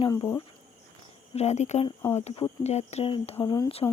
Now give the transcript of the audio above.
নম্বর, রাধিকার অদ্ভুত যাত্রার ধরন।